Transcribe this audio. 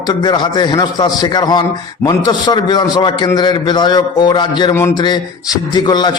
সমর্থকদের হাতে হেনস্থার শিকার হন মন্তেশ্বর বিধানসভা কেন্দ্রের বিধায়ক ও রাজ্যের মন্ত্রী সিদ্দিকুল্লাহ।